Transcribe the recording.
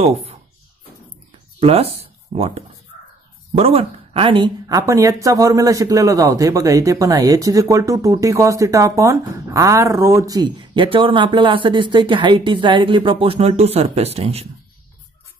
Soap plus water, बरोबर? आणि आपण एचचा फॉर्म्युला शिकलेलो आहोत. हे बघा, इथे पण आहे, h is equal to 2T cos theta upon R rho g. याच्यावरून आपल्याला असं दिसतंय की height is directly proportional to surface tension.